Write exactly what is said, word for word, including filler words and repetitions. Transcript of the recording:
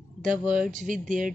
The words with their.